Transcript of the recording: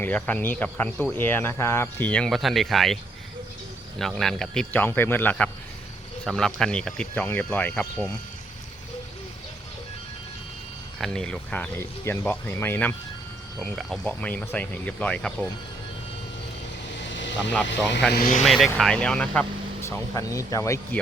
เหลือคันนี้กับคันตู้แอร์นะครับ ที่ยังบ่ทันได้ขาย นอกนั้นก็ติดจองไปหมดแล้วครับ สำหรับคันนี้ก็ติดจองเรียบร้อยครับผม คันนี้ลูกค้าให้เปลี่ยนเบาะให้ใหม่นำ ผมก็เอาเบาะใหม่มาใส่ให้เรียบร้อยครับผม สำหรับสองคันนี้ไม่ได้ขายแล้วนะครับสองคันนี้จะไว้เกี่ยว